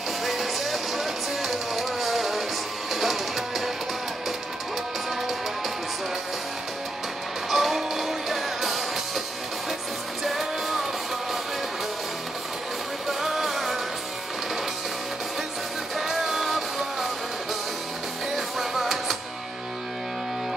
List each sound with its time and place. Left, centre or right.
0.2 s music: centre
7.5 s music: centre
10.2 s music: centre
13.2 s music: centre
16.0 s music: centre
18.3 s music: centre